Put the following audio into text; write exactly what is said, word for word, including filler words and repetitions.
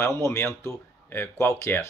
É um momento é, qualquer.